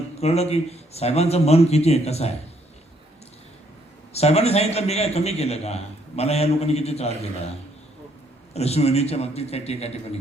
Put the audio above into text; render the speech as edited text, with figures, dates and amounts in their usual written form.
कळलं की साहेबांचं मन किती आहे, कसं आहे. साहेबांनी सांगितलं, मी काय कमी केलं का? मला या लोकांनी किती त्रास दिला, रश्मीच्या बाबतीत काय टीका टिप्पणी.